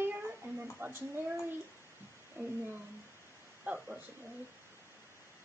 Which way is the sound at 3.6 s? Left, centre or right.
Centre.